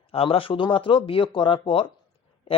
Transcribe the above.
আমরা শুধুমাত্র বিয়োগ করার পর।